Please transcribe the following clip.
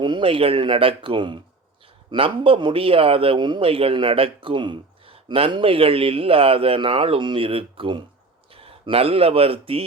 உண்மைகள் நடக்கும். நம்ப முடியாத உண்மைகள் நடக்கும். நன்மைகள் இல்லாத நாளும் இருக்கும். நல்லவர்.